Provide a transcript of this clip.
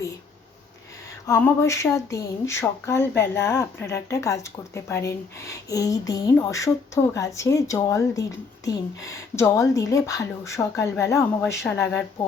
অমাবস্যার দিন সকালবেলা আপনারা একটা কাজ করতে পারেন। এই দিন অশ্বত্থ গাছে জল দিন, জল দিলে ভালো। সকালবেলা অমাবস্যা লাগার পর।